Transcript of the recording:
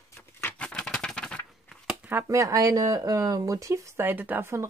Habe mir eine Motivseite davon